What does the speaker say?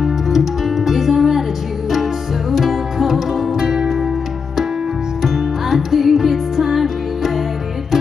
Is our attitude so cold? I think it's time we let it go.